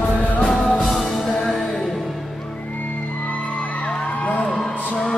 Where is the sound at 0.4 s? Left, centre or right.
Centre.